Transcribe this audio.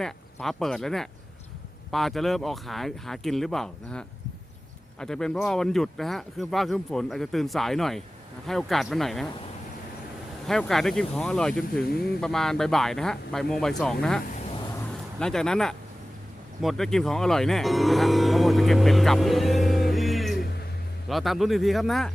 เนี่ยฟ้าเปิดแล้วเนี่ย ปลาจะเริ่มออกหากินหรือเปล่านะฮะ อาจจะเป็นเพราะว่าวันหยุดนะฮะครึ้มฟ้าครึ้มฝนอาจจะตื่นสายหน่อยให้โอกาสมันหน่อยนะฮะ ให้โอกาสได้กินของอร่อยจนถึงประมาณบ่ายๆนะฮะบ่ายโมงบ่ายสองนะฮะ หลังจากนั้นอ่ะ หมดได้กินของอร่อยแน่นะฮะเพราะผมจะเก็บเป็ดกลับ เราตามลุ้นอีกทีครับนะ